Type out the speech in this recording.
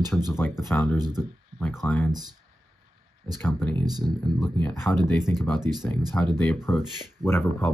In terms of like the founders of my clients as companies and looking at how did they think about these things? How did they approach whatever problem?